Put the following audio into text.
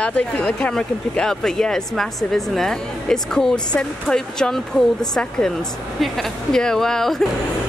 I don't think the camera can pick it up, but yeah, it's massive, isn't it? It's called St. Pope John Paul II. Yeah. Yeah, wow.